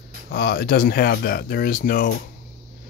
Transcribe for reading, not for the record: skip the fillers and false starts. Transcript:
It doesn't have that. There is no